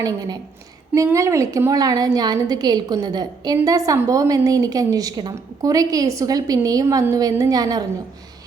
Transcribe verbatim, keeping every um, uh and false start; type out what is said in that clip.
നിങ്ങൾ വിളിക്കുമ്പോളാണ് ഞാനിത് കേൾക്കുന്നത്. എന്താ സംഭവമെന്ന് എനിക്ക് അന്വേഷിക്കണം. കുറെ കേസുകൾ പിന്നെയും വന്നുവെന്ന് ഞാനറിഞ്ഞു.